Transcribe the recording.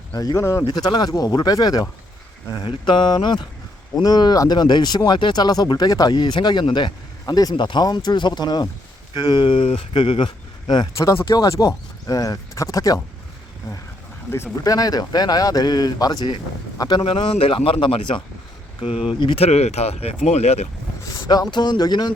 이거는 밑에 잘라가지고 물을 빼줘야 돼요. 일단은 오늘 안 되면 내일 시공할 때 잘라서 물 빼겠다 이 생각이었는데 안 되겠습니다. 다음 줄서부터는 절단소 끼워가지고 갖고 탈게요. 안 되겠어요. 물 빼놔야 돼요. 빼놔야 내일 마르지. 안 빼놓으면은 내일 안 마른단 말이죠. 이 밑에를 다 구멍을 내야 돼요. 아무튼 여기는.